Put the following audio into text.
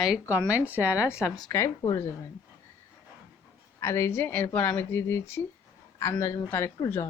Like, comment, share আর subscribe করে দেবেন। আর এই যে এরপর আমি দিয়ে দিয়েছি আন্দাজ মতো আর একটু জল।